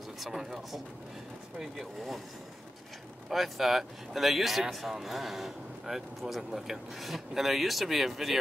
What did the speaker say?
Is it somewhere else? That's where you get warm. I thought, and there used to Ass on that. I wasn't looking. And there used to be a video.